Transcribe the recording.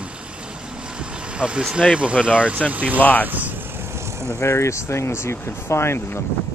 Of this neighborhood are its empty lots and the various things you can find in them.